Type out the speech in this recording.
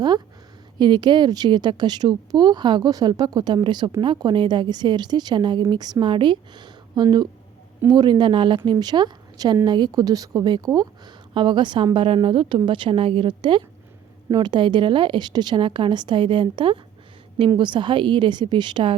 ಇದಕ್ಕೆ ರುಚಿಗೆ ತಕ್ಕಷ್ಟು ಉಪ್ಪು ಹಾಗೂ ಸ್ವಲ್ಪ ಕೊತ್ತಂಬರಿ ಸೊಪ್ಪನ್ನ ಕೊನೆಯದಾಗಿ ಸೇರಿಸಿ ಚೆನ್ನಾಗಿ ಮಿಕ್ಸ್ ಮಾಡಿ ಒಂದು 3ರಿಂದ 4 ನಿಮಿಷ ಚೆನ್ನಾಗಿ ಕುದಿಸ್ಕೋಬೇಕು. ಆವಾಗ ಸಾಂಬಾರು ಅನ್ನೋದು ತುಂಬ ಚೆನ್ನಾಗಿರುತ್ತೆ. ನೋಡ್ತಾ ಇದ್ದೀರಲ್ಲ ಎಷ್ಟು ಚೆನ್ನಾಗಿ ಕಾಣಿಸ್ತಾ ಇದೆ ಅಂತ. ನಿಮಗೂ ಸಹ ಈ ರೆಸಿಪಿ ಇಷ್ಟ.